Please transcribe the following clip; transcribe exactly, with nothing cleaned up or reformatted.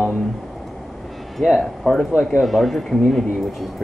Um, yeah, part of like a larger community, which is pretty.